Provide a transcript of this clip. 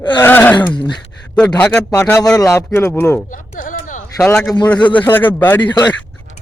তো ঢাকাত পাঠা পরে লাভ কি হলো বলো? শালাকে মনে হচ্ছে শালাকে বাড়ি শালাকে।